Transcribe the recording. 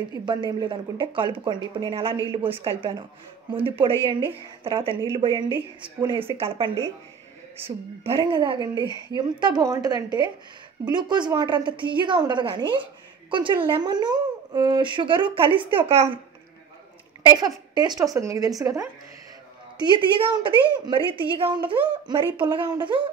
ఇబ్బంది ఏం లేదనుకుంటే కలుపుకోండి. ఇప్పుడు నేను ఎలా నీళ్లు పోసి కలిపాను, ముందు పొడేయండి, తర్వాత నీళ్లు పోయండి, స్పూన్ వేసి కలపండి, శుభ్రంగా తాగండి. ఎంత బాగుంటుందంటే గ్లూకోజ్ వాటర్ అంత తీయగా ఉండదు, కానీ కొంచెం లెమను షుగరు కలిస్తే ఒక type of taste వస్తుంది, మీకు తెలుసు కదా. తీయ తీయగా ఉంటుంది, మరీ తీయగా ఉండదు, మరీ పుల్లగా ఉండదు.